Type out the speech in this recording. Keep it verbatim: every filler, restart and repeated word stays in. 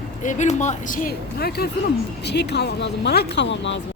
E, böyle ma- şey kaykay falan şey kalmam lazım. Marak kalmam lazım.